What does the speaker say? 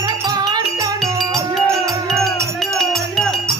பார்க்கணும்.